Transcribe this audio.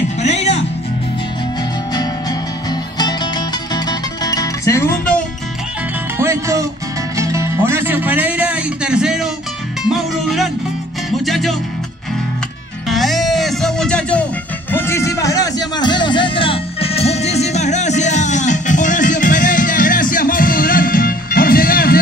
Pereira. Segundo puesto, Horacio Pereira, y tercero, Mauro Durán. Muchacho. Eso, muchacho. Muchísimas gracias, Marcelo Centra. Muchísimas gracias, Horacio Pereira. Gracias, Mauro Durán, por llegarse.